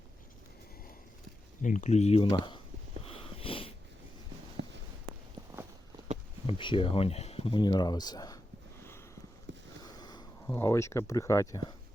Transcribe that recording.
Инклюзивно. Вообще огонь. Мне нравится. Лавочка при хате.